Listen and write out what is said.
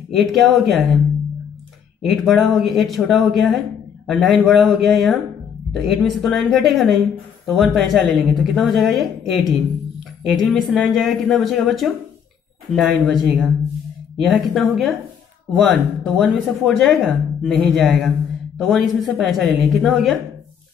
8 क्या हो गया है, 8 बड़ा हो गया, 8 छोटा हो गया है और 9 बड़ा हो गया है यहाँ, तो 8 में से तो 9 घटेगा नहीं, तो 1 पैंचा ले लेंगे, तो कितना हो जाएगा ये 18। 18 में से 9 जाएगा, कितना बचेगा बच्चों, 9 बचेगा। यहाँ कितना हो गया 1, तो 1 में से 4 जाएगा, नहीं जाएगा, तो 1 इसमें से पैंचा ले लेंगे, कितना हो गया।